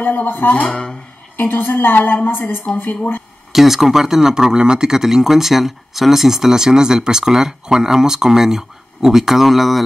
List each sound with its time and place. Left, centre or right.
0.0 s music: left
0.5 s speech: left
1.3 s a woman's voice: left
3.5 s speech: centre